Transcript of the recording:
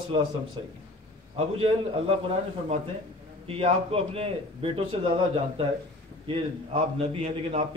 सल्लल्लाहु अलैहि वसल्लम सही। अबू जहल, अल्लाह कुरान में फरमाते हैं कि ये आपको अपने बेटों से ज़्यादा जानता है, ये आप नबी हैं लेकिन आप।